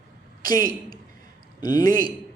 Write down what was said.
கி, லி.